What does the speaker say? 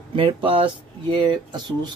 मेरे पास ये Asus।